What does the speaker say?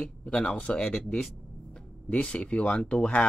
You can also edit this if you want to have.